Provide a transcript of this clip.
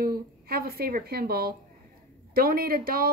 You have a favorite pinball, donate $1.